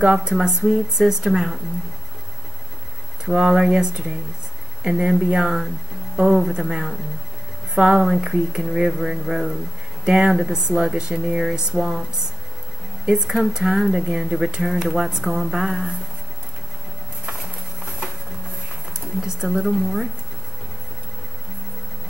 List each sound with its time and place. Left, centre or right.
0.0 s speech: centre
3.3 s speech: centre
5.4 s speech: centre
13.0 s speech: centre
19.2 s speech: centre